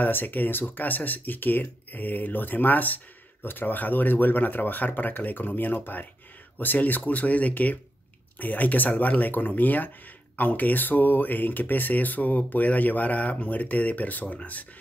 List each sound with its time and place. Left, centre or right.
0.0 s speech: left